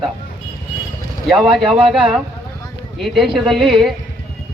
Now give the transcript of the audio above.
ಯಾವಾಗ ಯಾವಾಗ ಈ ದೇಶದಲ್ಲಿ.